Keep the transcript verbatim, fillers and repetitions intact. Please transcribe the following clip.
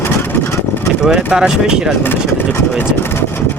একেবারে তারাশ হয়ে সিরাজগঞ্জের সাথে যুক্ত হয়েছে।